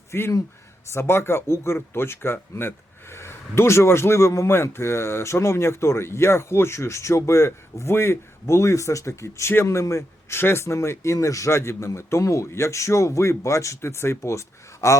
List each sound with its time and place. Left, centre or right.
0.1 s speech: left